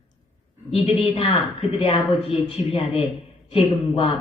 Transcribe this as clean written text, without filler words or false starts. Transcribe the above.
이들이 다 그들의 아버지의 지휘 아래 제금과